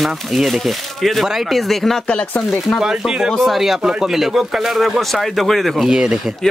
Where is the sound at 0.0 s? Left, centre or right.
Centre.